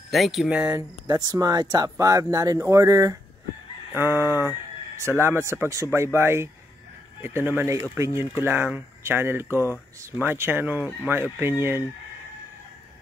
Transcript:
Thank you, man. That's my top 5, not in order. Salamat sa pagsubaybay. Ito naman ay opinion ko lang. Channel ko. It's my channel, my opinion.